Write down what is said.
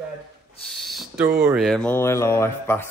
Story of my life,